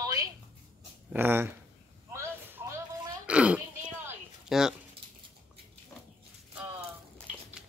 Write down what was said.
À. Mưa mưa đi rồi. Dạ. Ờ.